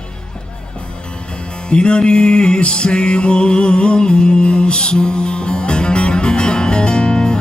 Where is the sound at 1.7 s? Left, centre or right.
Left.